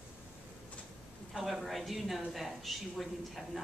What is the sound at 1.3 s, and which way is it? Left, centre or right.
A woman's voice, centre.